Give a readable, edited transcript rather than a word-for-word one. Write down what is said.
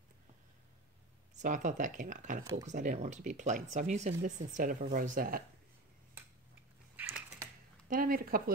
So I thought that came out kind of cool because I didn't want it to be plain. So I'm using this instead of a rosette. Then I made a couple